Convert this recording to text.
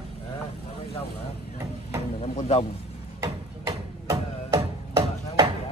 Đây là năm con rồng.